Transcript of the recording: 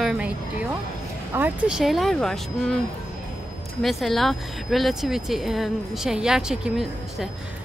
Mermaid diyor. Artı şeyler var. Mesela relativity, şey, yer çekimi işte.